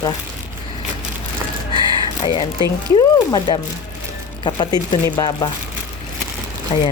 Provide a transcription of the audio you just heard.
Ayan, thank you, madam. Kapatid to ni Baba. Ayan.